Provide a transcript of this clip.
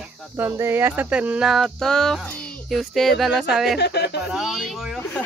Donde ya está terminado todo y ustedes van a saber. Preparado, digo yo.